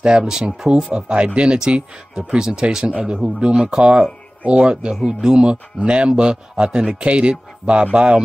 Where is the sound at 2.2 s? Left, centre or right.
Centre.